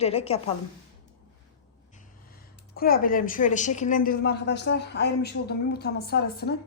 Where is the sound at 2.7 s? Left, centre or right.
Left.